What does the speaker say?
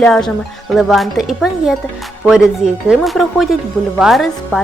Пляжами Леванте і Паньєте, поряд з якими проходять бульвари з